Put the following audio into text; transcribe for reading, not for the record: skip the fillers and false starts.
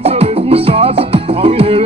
ছেলে সাজ আমি।